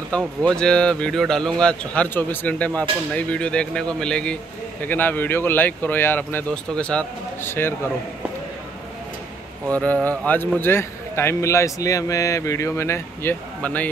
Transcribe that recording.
करता हूँ, रोज़ वीडियो डालूंगा, हर 24 घंटे में आपको नई वीडियो देखने को मिलेगी। लेकिन आप वीडियो को लाइक करो यार, अपने दोस्तों के साथ शेयर करो। और आज मुझे टाइम मिला इसलिए मैं वीडियो मैंने ये बनाई।